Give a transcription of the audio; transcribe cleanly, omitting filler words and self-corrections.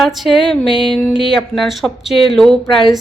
আছে মেইনলি আপনার সবচেয়ে লো প্রাইস।